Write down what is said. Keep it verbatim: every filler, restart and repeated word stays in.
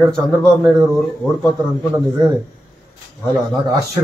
చంద్రబాబు నాయుడు గారు ఓడిపోతారు అనుకున్నా నిజంగానే అలా నాకు ఆశ్చర్యం.